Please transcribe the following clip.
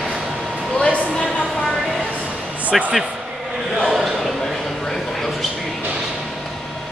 Well, isn't that how far it is? 60. No, that's not a measurement for anything. Those are speed bumps.